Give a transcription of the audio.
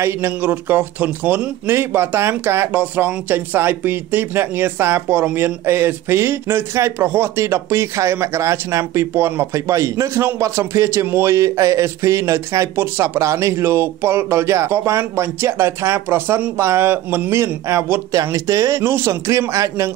និងរថក្រោះធុនធ្ងន់នេះ បើតាមការដកស្រង់ចេញផ្សាយពីទីភ្នាក់ងារសារព័ត៌មាន AFP នៅថ្ងៃព្រហស្បតិ៍ទី12ខែមករាឆ្នាំ2023។ នៅក្នុងបទសម្ភាសន៍ជាមួយ AFP នៅថ្ងៃពុធសប្តាហ៍នេះ លោកប៉ុលដុលយ៉ាក៏បានបញ្ជាក់ដែរថា ប្រសិនបើមិនមានអាវុធទាំងនេះទេ នោះសង្គ្រាមអាចនឹង